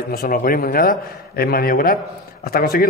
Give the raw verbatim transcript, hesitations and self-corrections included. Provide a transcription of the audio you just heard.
No son algoritmos ni nada, es maniobrar hasta conseguir.